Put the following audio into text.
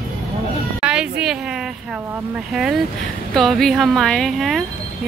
Guys ये है हवा महल। तो अभी हम आए हैं।